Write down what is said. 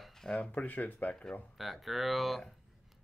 I'm pretty sure it's Batgirl. Batgirl. Yeah.